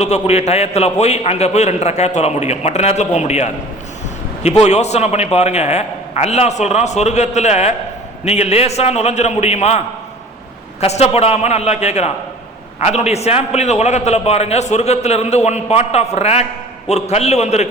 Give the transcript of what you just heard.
கொடுக்கக்கூடிய டயத்தில் போய் அங்கே போய் 2 ரக்காத் தொழ முடியும், மற்ற நேரத்தில் போக முடியாது. இப்போ யோசனை பண்ணி பாருங்க, அல்லாஹ் சொல்கிறான் சொர்க்கத்தில் நீங்கள் லேசாக நுழைஞ்சிட முடியுமா, கஷ்டப்படாம அல்லாஹ் கேட்குறான். அதனுடைய சாம்பிள் இந்த உலகத்தில் பாருங்க, சொர்க்கத்திலிருந்து one part of rack ஒரு கல் வந்திருக்கு.